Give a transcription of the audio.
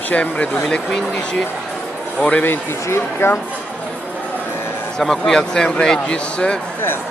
Dicembre 2015, ore 20 circa. Siamo qui al St. Regis.